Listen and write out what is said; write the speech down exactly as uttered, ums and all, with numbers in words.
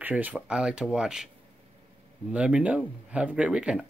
Curious what I like to watch, let me know. Have a great weekend.